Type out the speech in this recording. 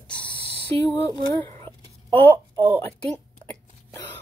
See what we're... Oh, I think...